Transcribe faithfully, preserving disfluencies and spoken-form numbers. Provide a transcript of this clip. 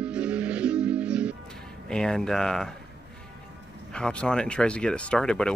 And uh, hops on it and tries to get it started, but it